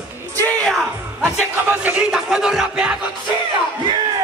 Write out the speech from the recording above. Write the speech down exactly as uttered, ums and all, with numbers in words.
¡Chia! Así es como se grita cuando rapea Godzilla. Yeah.